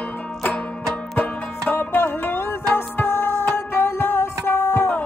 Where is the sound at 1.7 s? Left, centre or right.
Left.